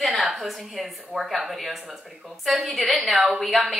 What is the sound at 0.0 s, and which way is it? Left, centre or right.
A woman's voice, centre.